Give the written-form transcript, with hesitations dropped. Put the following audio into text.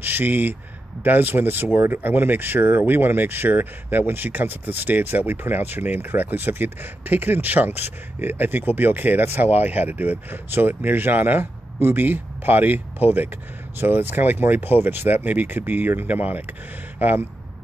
She does win this award, I want to make sure, or we want to make sure, that when she comes up to the stage that we pronounce her name correctly. So if you take it in chunks, I think we'll be okay. That's how I had to do it. So Mirjana Ubi Poti Povic. So it's kind of like Maury Povich. That maybe could be your mnemonic.